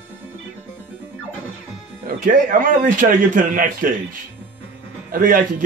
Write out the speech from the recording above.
Okay, I'm gonna at least try to get to the next stage. I think I can